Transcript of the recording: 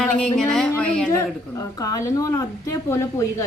ആണെങ്കിൽ ഇങ്ങനെ വയ്യാണ്ട് കിടക്കുന്നു. കാലെന്ന് പറഞ്ഞാൽ അതേപോലെ പോയി.